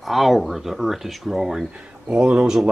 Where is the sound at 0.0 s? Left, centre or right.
Centre.